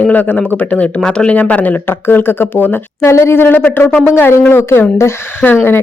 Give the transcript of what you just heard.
കാര്യങ്ങളൊക്കെ നമുക്ക് പെട്ടെന്ന് കിട്ടും. മാത്രമല്ല ഞാൻ പറഞ്ഞല്ലോ, ട്രക്കുകൾക്കൊക്കെ പോകുന്ന നല്ല രീതിയിലുള്ള പെട്രോൾ പമ്പും കാര്യങ്ങളും ഒക്കെ ഉണ്ട്. അങ്ങനെ.